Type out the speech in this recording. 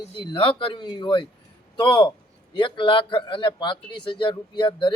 ખરીદી ન કરવી હોય તો 1,35,000 રૂપિયા દરેક.